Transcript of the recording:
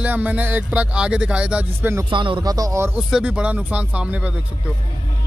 मैंने एक ट्रक आगे दिखाया था जिसपे नुकसान हो रखा था और उससे भी बड़ा नुकसान सामने पे देख सकते हो।